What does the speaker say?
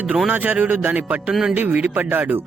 ద్రోణాచార్యుడు దాని పట్టు నుండి విడిపడ్డాడు.